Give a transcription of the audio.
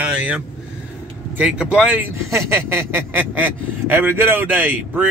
I am. Can't complain. Having a good old day.